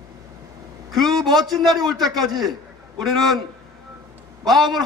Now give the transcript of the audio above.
그 멋진 날이 올 때까지 우리는 마음을.